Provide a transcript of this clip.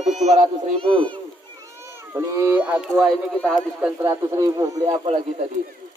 200.000. Beli aqua ini kita habiskan 100.000. Beli apa lagi tadi?